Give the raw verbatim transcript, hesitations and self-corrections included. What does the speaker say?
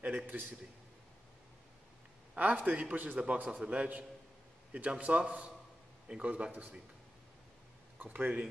Electricity. After he pushes the box off the ledge, he jumps off and goes back to sleep, completing.